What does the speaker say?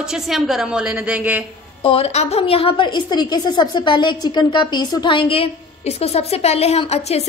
अच्छे से हम गर्म हो लेने देंगे। और अब हम यहाँ पर इस तरीके से सबसे पहले एक चिकन का पीस उठाएंगे। इसको सबसे पहले हम अच्छे से